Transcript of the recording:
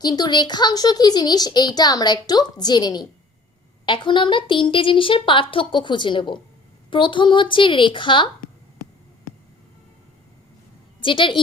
কিন্তু রেখাংশ কি জিনিস এইটা আমরা একটু জেনে নিই। এখন আমরা তিনটে জিনিসের পার্থক্য খুঁজে নেব। প্রথম হচ্ছে রেখা, যেটার